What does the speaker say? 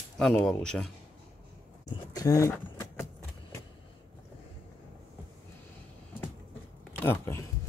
La nuova luce. Ok. Ok.